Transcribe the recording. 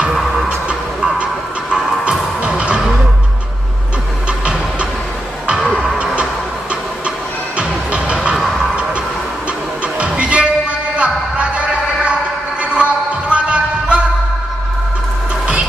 Vijay Simanjuntak, Pelajar SMA Negeri 2 Kecamatan Waru.